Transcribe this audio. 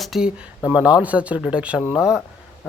நம்ம நான் சேச்சுரேட் டிடெக்ஷன்னா.